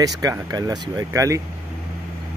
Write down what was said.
Pesca acá en la ciudad de Cali.